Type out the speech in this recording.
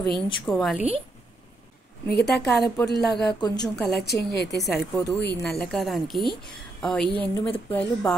వేయించుకోవాలి. మిగతా కారపొడిలాగా కొంచెం కలర్ చేంజ్ అయితే సరిపోదు ఈ నల్ల కారానికి. ఈ ఎండుమిరపకాయలు బాగా.